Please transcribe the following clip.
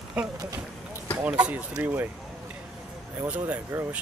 I want to see his three-way. Hey, what's up with that girl?